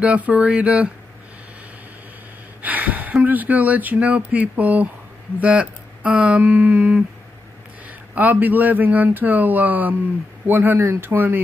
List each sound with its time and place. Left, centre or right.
0.0 s speech: right
2.6 s speech: right
8.1 s speech: right